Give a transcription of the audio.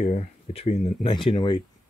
Here, between the 1908